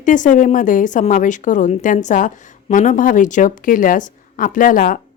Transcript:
नित्यसेवेमध्ये समावेश करून त्यांचा मनोभावे जप केल्यास आपल्याला.